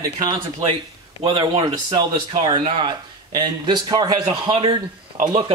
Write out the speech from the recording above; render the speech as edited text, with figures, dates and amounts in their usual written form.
To contemplate whether I wanted to sell this car or not. And this car has a look.